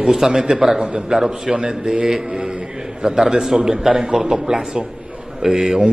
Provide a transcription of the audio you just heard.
Justamente para contemplar opciones de tratar de solventar en corto plazo un